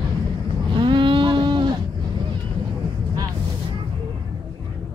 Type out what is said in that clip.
(no speech)